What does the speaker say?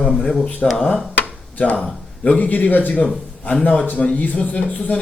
한번 해봅시다. 자, 여기 길이가 지금 안 나왔지만 이 수선의